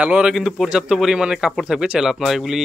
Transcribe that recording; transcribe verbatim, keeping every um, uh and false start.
সালোয়ারও কিন্তু পর্যাপ্ত পরিমাণে কাপড় থাকবে, চাইলে আপনারা এগুলি।